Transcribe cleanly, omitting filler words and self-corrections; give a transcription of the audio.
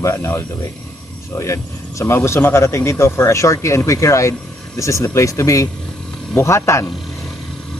Na all the way. So yan. Sa mga gusto makarating dito for a shorty and quick ride, this is the place to be. Buhatan.